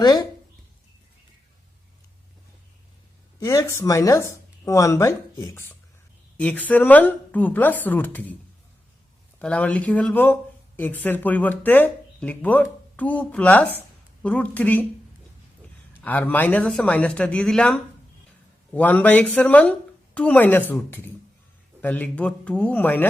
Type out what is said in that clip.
X minus one by x. এক্সের মান two plus root three. তাহলে আমরা লিখে ফেলবো, এক্সের পরিবর্তে লিখবো two plus root three, আর মাইনাস আছে, মাইনাসটা দিয়ে দিলাম। ওয়ান বাই এক্সের মান two minus root three, তাহলে লিখবো টু মাইনাস।